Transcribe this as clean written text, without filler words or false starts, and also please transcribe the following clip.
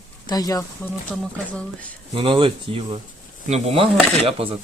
Та як воно там оказалось? Ну, налетіло. Ну, бумагу це я позатирав.